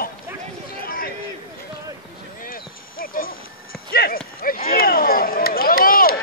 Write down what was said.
Jest!